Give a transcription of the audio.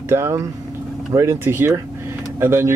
Down right into here, and then you're